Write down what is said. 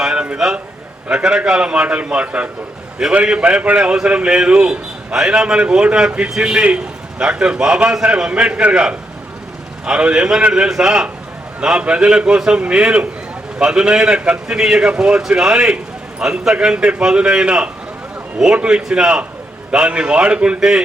ఆయన మీద రకరకాల మాటలు మాట్లాడుతున్నారు. ఎవరికి భయపడే అవసరం లేదు. అయినా మనకు ఓటు హక్కు ఇచ్చింది డాక్టర్ బాబాసాహెబ్ అంబేద్కర్ గారు. ఆ రోజు ఏమన్నాడు తెలుసా? నా ప్రజల కోసం నేను పదునైన కత్తినియ్యకపోవచ్చు, కానీ అంతకంటే పదునైన ఓటు ఇచ్చినా దాన్ని వాడుకుంటే.